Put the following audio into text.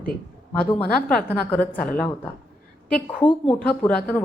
होते. माधू मनात प्रार्थना करत चालला होता. ते खूप मोठं पुरातन.